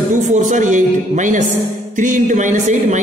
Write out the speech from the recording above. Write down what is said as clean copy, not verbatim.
2 4s are 8 minus 3 into minus 8.